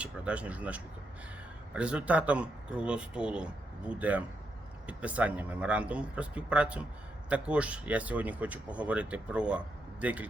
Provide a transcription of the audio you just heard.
Продажні журнашлюхи. Результатом круглого столу буде підписання меморандуму про співпрацю. Також я сьогодні хочу поговорити про декілька.